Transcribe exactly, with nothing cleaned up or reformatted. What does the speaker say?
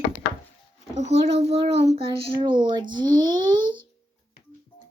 Головоломка злодій.